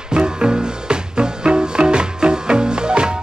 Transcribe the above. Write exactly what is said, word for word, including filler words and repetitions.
(no speech)